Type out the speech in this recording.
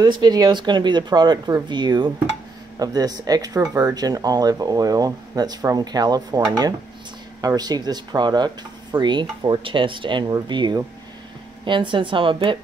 This video is going to be the product review of this extra virgin olive oil that's from California. I received this product free for test and review, and since I'm a bit